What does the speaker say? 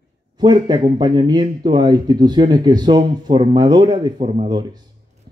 Fuerte acompañamiento a instituciones que son formadoras de formadores.